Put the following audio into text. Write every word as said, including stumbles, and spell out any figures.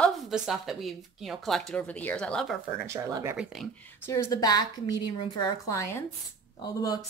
the stuff that we've, you know, collected over the years. I love our furniture. I love everything. So here's the back meeting room for our clients. All the books.